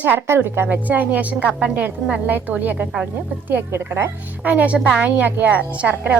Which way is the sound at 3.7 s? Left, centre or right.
Right.